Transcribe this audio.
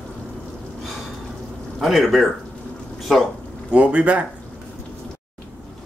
I need a beer. So, we'll be back.